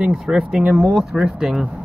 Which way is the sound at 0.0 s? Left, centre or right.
Centre.